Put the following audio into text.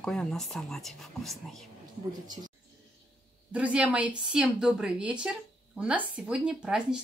Какой у нас салатик вкусный будет. Друзья мои, всем добрый вечер. У нас сегодня праздничный.